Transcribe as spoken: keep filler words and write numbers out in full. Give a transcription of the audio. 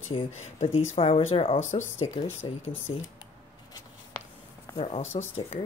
Too. But these flowers are also stickers, so you can see they're also stickers.